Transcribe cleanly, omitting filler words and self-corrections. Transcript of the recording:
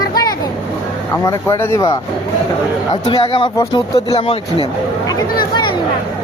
আমারে কয়টা দিবা? আর তুমি আগে আমার প্রশ্ন উত্তর দিলে আমি অনেক শুনেন। আচ্ছা, তোমার কয়টা দিবা?